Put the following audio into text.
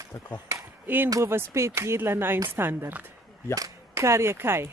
Tako. In bova spet jedla najin standard. Ja. Kar je kaj?